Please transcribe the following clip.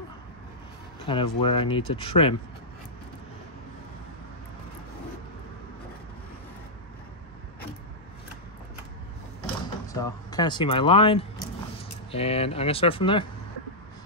Kind of where I need to trim. So kind of see my line, and I'm gonna start from there.